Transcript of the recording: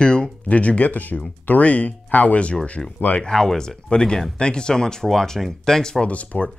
Two, did you get the shoe? Three, how is your shoe? Like, how is it? But again, thank you so much for watching. Thanks for all the support.